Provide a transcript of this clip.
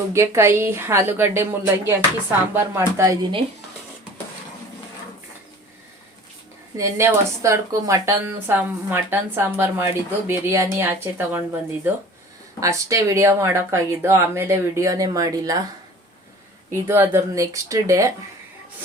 ನುಗ್ಗೆಕಾಯಿ, ಆಲೂಗಡ್ಡೆ, ಮುಲ್ಲಂಗಿ ಹಾಕಿ ಸಾಂಬಾರು ಮಾಡ್ತಾ ಇದ್ದೀನಿ. ನಿನ್ನೆ ಹೊಸ್ತಡ್ಕು ಮಟನ್ ಸಾಂಬಾರು ಮಾಡಿದ್ದು, ಬಿರಿಯಾನಿ ಆಚೆ ತಗೊಂಡು ಬಂದಿದ್ದು. ಅಷ್ಟೇ ವಿಡಿಯೋ ಮಾಡೋಕ್ಕಾಗಿದ್ದು, ಆಮೇಲೆ ವಿಡಿಯೋನೇ ಮಾಡಿಲ್ಲ. ಇದು ಅದರ ನೆಕ್ಸ್ಟ್ ಡೇ.